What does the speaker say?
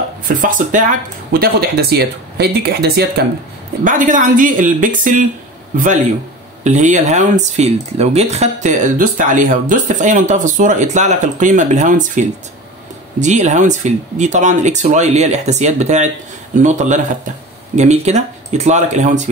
في الفحص بتاعك وتاخد احداثياته، هيديك إحداثيات كاملة. بعد كده عندي ال pixel value اللي هي ال Hounsfield، لو جيت خدت دوست عليها ودوست في اي منطقة في الصورة يطلع لك القيمة بال Hounsfield. دي ال Hounsfield، دي طبعا ال X وال Y اللي هي الاحداثيات بتاعه النقطة اللي أنا خدتها. جميل كده، يطلع لك ال Hounsfield.